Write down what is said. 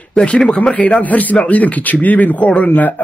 Laakiin imaka markay yidhahaan Xirsi baa ciidanka jebiyey baynu ka odhanaynaa.